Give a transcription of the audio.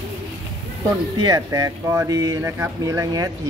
ต้นเตี้ยแตกกอดีนะครับ มีระแงะถี่